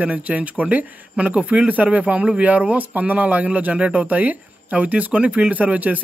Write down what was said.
అనేది చేయించుకోండి. మనకు ఫీల్డ్ సర్వే ఫామ్లు విఆర్ఓ స్పందన లాగిన్లో జనరేట్ అవుతాయి. అవి తీసుకొని ఫీల్డ్ సర్వే చేసి.